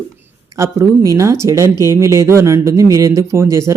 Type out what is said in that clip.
అప్పుడు మీనా చేయడానికి ఏమీ లేదు అని అంటుంది. మీరు ఎందుకు ఫోన్ చేశారు?